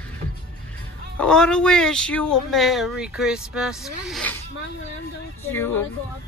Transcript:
I want to wish you a Merry Christmas. Mom, when I'm done with dinner, I want to go up.